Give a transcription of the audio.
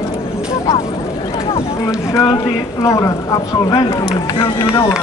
Lui Földi Laurent, absolventului Földi Laurent.